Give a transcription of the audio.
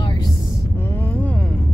Hours.